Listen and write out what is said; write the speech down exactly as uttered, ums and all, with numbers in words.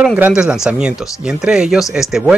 Fueron grandes lanzamientos y entre ellos este.